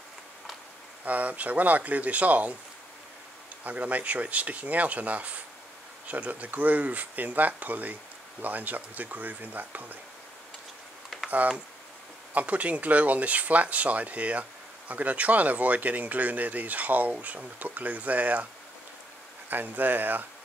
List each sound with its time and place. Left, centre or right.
1.0 s speech: right
3.6 s speech: right
11.2 s speech: right
19.5 s speech: right